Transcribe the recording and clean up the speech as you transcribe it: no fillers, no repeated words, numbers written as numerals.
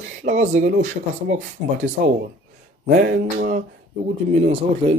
Hlakazeke lo shekhasa abakufumbathisa wona ngenxa yokuthi mina ngisawudla.